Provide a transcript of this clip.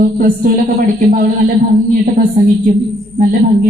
Plus 2-ലൊക്കെ പഠിക്കുമ്പോൾ അവൾ നല്ല ഭംഗിയായിട്ട് പ്രസംഗിക്കും, നല്ല ഭംഗി.